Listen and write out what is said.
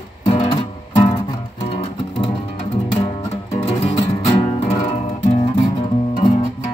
(no speech)